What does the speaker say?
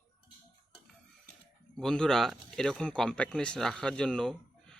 বন্ধুরা, এরকম কম্প্যাক্টনেস রাখার জন্য।